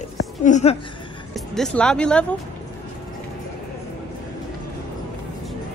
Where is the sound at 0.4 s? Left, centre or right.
Centre.